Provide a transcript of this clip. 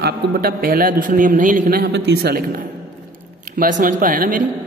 आपको बेटा पहला दूसरा नियम नहीं लिखना है, यहाँ पे तीसरा लिखना है। बात समझ पा रहे हैं ना मेरी?